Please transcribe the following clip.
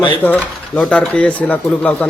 मस्त लोटार PSC ला कुलूप लावताना.